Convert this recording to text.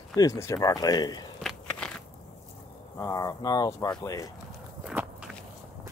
There's Mr. Barkley. Gnarls Barkley.